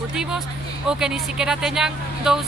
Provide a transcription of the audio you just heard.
Consecutivos ou que ni siquiera teñan dous.